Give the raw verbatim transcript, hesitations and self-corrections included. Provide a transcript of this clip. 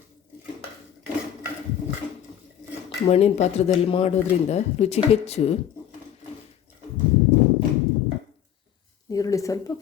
ಮಣ್ಣಿನ ಪಾತ್ರದಲ್ಲಿ ಮಾಡೋದ್ರಿಂದ ರುಚಿ ಹೆಚ್ಚು. ಈರುಳ್ಳಿ ಸ್ವಲ್ಪ.